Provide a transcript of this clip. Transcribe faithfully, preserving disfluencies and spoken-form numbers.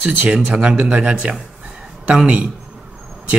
之前常常跟大家讲，当你